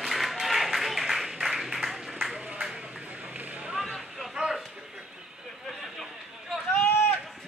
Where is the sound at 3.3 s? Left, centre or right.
Right.